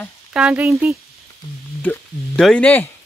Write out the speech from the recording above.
कहाँ गई थी? डईने।